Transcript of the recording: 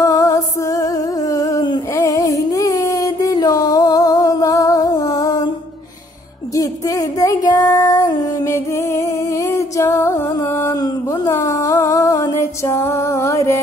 Ehli dil olan. Gitti de gelmedi canan, buna ne çare.